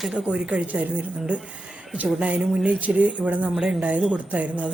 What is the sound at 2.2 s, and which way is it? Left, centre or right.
Speech, right.